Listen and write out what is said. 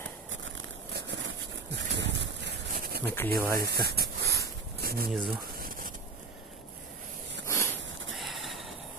Наклевали-то внизу.